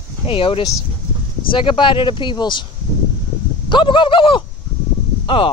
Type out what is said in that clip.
Hey, Otis. Say goodbye to the peoples. Go, go, go, go! Oh.